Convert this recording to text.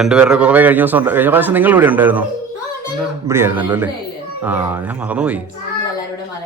രണ്ടുപേരുടെ കുറവേ കഴിഞ്ഞ ദിവസം ഉണ്ട്. കഴിഞ്ഞ പ്രാവശ്യം നിങ്ങൾ ഇവിടെ ഉണ്ടായിരുന്നോ? ഇവിടെ ആയിരുന്നല്ലോ അല്ലേ? ആ, ഞാൻ മറന്നുപോയി. നമ്മളെല്ലാവരും.